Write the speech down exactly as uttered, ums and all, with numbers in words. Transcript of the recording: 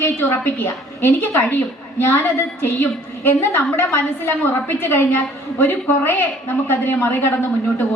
ഉറപ്പിക്കുക, എനിക്ക് കഴിയും, ഞാനത് ചെയ്യും എന്ന് നമ്മുടെ മനസ്സിൽ അങ്ങ് ഉറപ്പിച്ചു കഴിഞ്ഞാൽ ഒരു കുറേ നമുക്കതിനെ മറികടന്ന് മുന്നോട്ട് പോകാം.